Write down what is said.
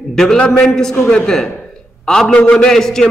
Development किसको कहते हैं? आप लोगों ने HTML।